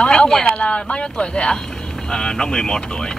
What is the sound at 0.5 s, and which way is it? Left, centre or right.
Speech, left.